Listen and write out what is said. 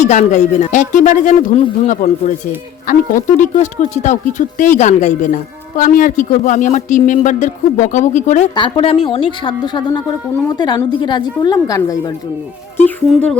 গান গাইবে না, একেবারে যেন ধনুক ভাঙাপন করেছে। আমি কত রিকোয়েস্ট করছি তাও কিছুতেই গান গাইবে না। তো আমি আর কি করব, আমি আমার টিম মেম্বারদের খুব বকাবকি করে তারপরে আমি অনেক সাধ্য সাধনা করে কোনো মতে রানুদিকে রাজি করলাম গান গাইবার জন্য। কি সুন্দর।